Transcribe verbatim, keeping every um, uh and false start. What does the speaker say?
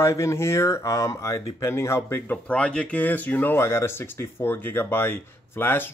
In here, um, I depending how big the project is, you know, I got a sixty-four gigabyte flash.